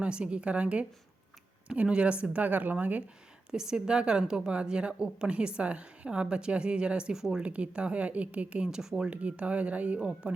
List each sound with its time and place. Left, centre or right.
0.0 s speech: centre
3.5 s a woman's voice: centre
7.4 s speech: right
8.8 s a woman's voice: centre
9.0 s speech: right